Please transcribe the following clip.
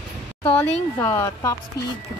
Installing the top speed.